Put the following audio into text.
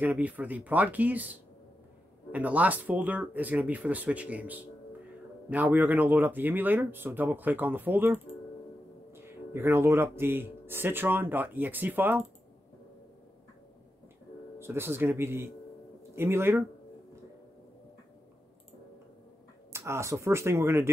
Going to be for the Prodkeys, and the last folder is going to be for the Switch games. Now we are going to load up the emulator, so double click on the folder. You're going to load up the citron.exe file. So this is going to be the emulator. So first thing we're going to